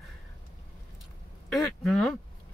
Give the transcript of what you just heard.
Eet, ne?